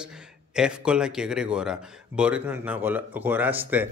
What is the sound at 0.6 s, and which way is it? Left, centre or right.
Speech, centre.